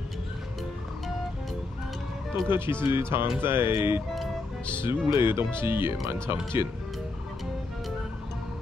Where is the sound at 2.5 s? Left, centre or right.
Right.